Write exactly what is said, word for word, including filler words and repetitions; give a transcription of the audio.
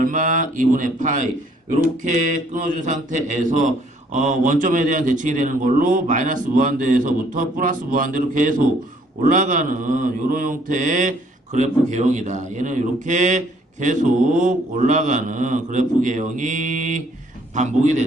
얼마? 이분의 파이. 이렇게 끊어준 상태에서 어, 원점에 대한 대칭이 되는 걸로 마이너스 무한대에서부터 플러스 무한대로 계속 올라가는 이런 형태의 그래프 개형이다. 얘는 이렇게 계속 올라가는 그래프 개형이 반복이 된다.